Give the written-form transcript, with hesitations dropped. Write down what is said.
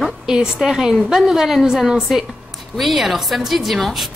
Et Esther a une bonne nouvelle à nous annoncer. Oui, alors samedi et dimanche,